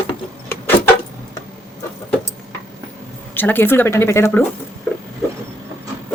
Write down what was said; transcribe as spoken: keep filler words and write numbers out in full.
చాలా కేర్ఫుల్గా పెట్టండి పెట్టేటప్పుడు.